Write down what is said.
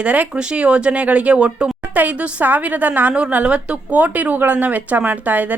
ಇದ್ದಾರೆ. ಕೃಷಿ ಯೋಜನೆಗಳಿಗೆ ಒಟ್ಟು 35,440 ಕೋಟಿ ರುಗಳನ್ನು ವೆಚ್ಚ ಮಾಡ್ತಾ ಇದ್ದಾರೆ.